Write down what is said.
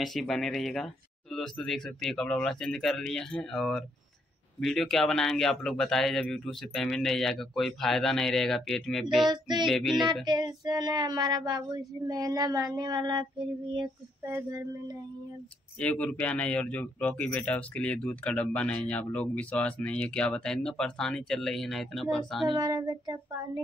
ऐसे ही बने रहिएगा। तो दोस्तों देख सकते हैं कपड़ा वपड़ा चेंज कर लिया है और वीडियो क्या बनाएंगे आप लोग बताइए, जब यूट्यूब से पेमेंट नहीं आएगा कोई फ़ायदा नहीं रहेगा पेट में दोस्तों इतना बेबी लेकर। टेंशन है, हमारा बाबू इसी महीना मारने वाला, फिर भी 1 रुपया घर में नहीं है। 1 रुपया नहीं, और जो रॉकी बेटा उसके लिए दूध का डब्बा नहीं है। आप लोग विश्वास नहीं है, क्या बताएं, इतना परेशानी चल रही है ना, इतना परेशानी। हमारा बेटा पानी।